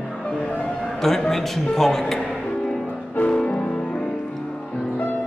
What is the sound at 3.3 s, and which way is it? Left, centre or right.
Music, left.